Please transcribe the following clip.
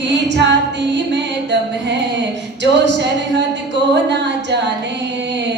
छाती में दम है जो सरहद को ना जाने।